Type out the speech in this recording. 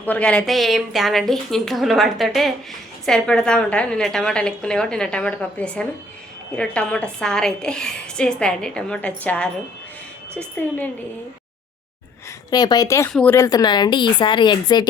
కూరగాయలు అయితే ఏం తేనండి, ఇంట్లో ఉన్న వాటితోటే సరిపెడతా ఉంటాను. నిన్న టమాటాలు ఎక్కువ కాబట్టి నిన్న టమాటా పప్పు చేశాను. ఈరోజు టమాటా సారు అయితే చేస్తానండి, టమాటా చారు. చూస్తూ ఉండండి. రేపైతే ఊరు వెళ్తున్నానండి. ఈసారి ఎగ్జైటింగ్.